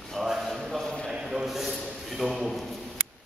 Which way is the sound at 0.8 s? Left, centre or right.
Centre.